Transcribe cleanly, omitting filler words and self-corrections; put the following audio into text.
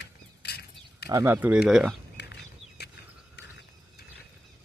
A natureza aí, ó.